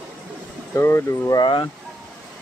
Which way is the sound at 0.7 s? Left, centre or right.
Left.